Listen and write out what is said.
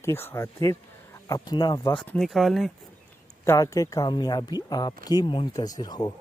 की खातिर अपना वक्त निकालें ताकि कामयाबी आपकी मुंतज़िर हो।